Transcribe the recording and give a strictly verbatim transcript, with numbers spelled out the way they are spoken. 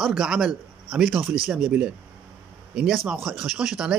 أرجى عمل عملته في الإسلام يا بلال؟ إني أسمع خشخشة.